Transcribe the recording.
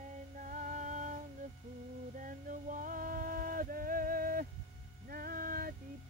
On the food and the water, not.